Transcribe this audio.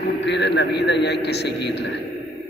Cumplir en la vida y hay que seguirla.